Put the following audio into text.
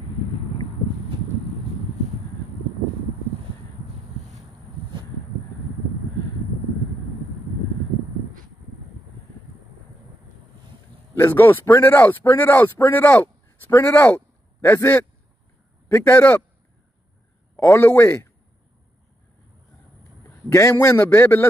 Let's go. Sprint it out. Sprint it out. Sprint it out. Sprint it out. That's it. Pick that up. All the way. Game winner, baby. Let's